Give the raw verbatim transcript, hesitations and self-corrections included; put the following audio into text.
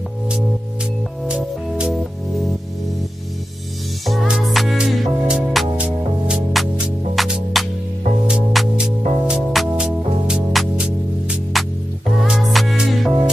(no speech)